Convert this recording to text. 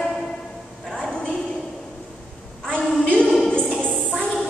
But I believed it. I knew this excitement.